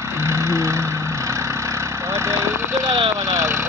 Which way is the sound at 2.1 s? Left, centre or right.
Right.